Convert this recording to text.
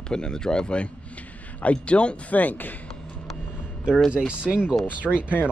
Putting it in the driveway. I don't think there is a single straight panel.